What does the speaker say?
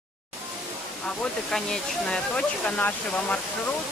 А вот и конечная точка нашего маршрута.